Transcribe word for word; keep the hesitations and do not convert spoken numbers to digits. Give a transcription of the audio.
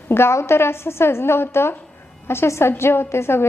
गाव तर असं सजलं होतं, असे सज्ज होते सगळे.